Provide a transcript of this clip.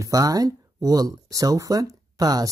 الفاعل، will سوف، pass.